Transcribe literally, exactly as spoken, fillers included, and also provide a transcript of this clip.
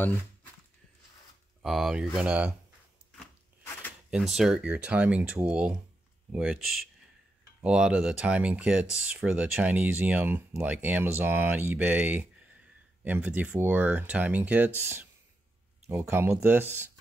Uh, you're gonna insert your timing tool, which a lot of the timing kits for the Chinesium, like Amazon, eBay, M fifty-four timing kits will come with this.